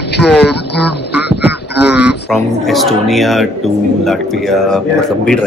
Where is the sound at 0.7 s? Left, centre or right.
Left.